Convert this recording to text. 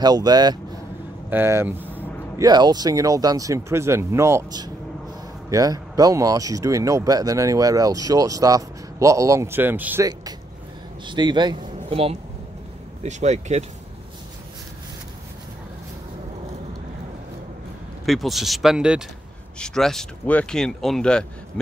Hell there. Yeah, all singing, all dancing prison. Not. Yeah, Belmarsh is doing no better than anywhere else. Short staff, lot of long-term sick. Stevie, come on. This way, kid. People suspended, stressed, working under